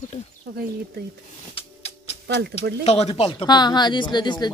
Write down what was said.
कुठं? बघा इथं इथं पालतं पडले. तवा ते पालतं. हा हा, दिसलं दिसलं.